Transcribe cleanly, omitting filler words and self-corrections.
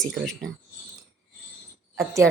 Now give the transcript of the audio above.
Shri Krishna. અત્યાર.